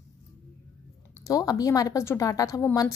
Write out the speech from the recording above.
तो अभी हमारे पास जो डाटा था वो मंथ्स।